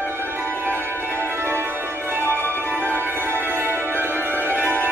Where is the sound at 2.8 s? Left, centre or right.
Right.